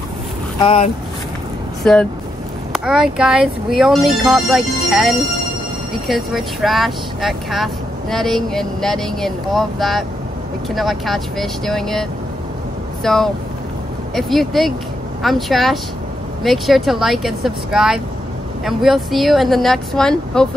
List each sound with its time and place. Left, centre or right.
0.6 s speech: centre
1.8 s speech: centre